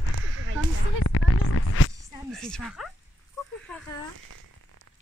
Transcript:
Ramsès, alors, c'est qui ça? Mais c'est Farah. Coucou Farah.